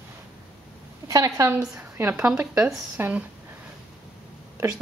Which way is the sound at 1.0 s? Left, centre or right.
Right.